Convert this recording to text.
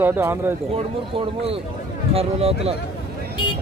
అటు ఆంధ్ర అయితే? కోడుమూరు, కర్నూలు అవతల.